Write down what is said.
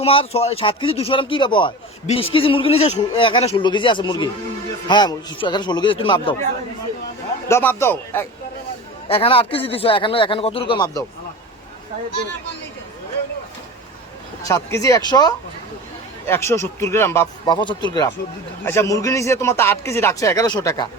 তোমার 7 কেজি 200 গ্রাম কি ব্যাপার? 20 কেজি মুরগি নিচে, এখানে 16 কেজি আছে মুরগি। হ্যাঁ, এখানে 16 কেজি। তুমি মাপ দাও, দাও মাপ দাও। এখানে 8 কেজি দিছো, এখানে কতটুকু মাপ দাও। 7 কেজি 170 গ্রাম বা 75 গ্রাম। আচ্ছা, মুরগি নিচে তোমার তো 8 কেজি রাখছো 1100 টাকা।